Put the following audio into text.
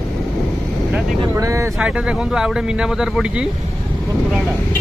ଏପଟେ ସାଇଡ଼ରେ ଦେଖନ୍ତୁ, ଆଉ ଗୋଟେ ମୀନା ବଜାର ପଡ଼ିଛି।